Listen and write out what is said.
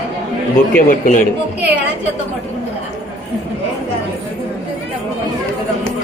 బొక్కే పట్టుకున్నాడు. బొక్కే ఎడం చేత్తో పట్టుకుంటున్నా.